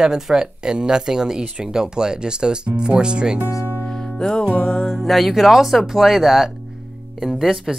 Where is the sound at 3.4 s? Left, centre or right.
Left.